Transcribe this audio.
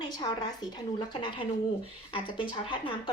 ในชาวราศีธนูลัคนาธนู อาจจะเป็นชาวธาตุน้ำก